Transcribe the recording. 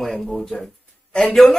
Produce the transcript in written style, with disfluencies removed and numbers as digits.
And go join. And they will not.